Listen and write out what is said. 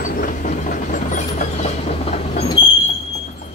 (no speech)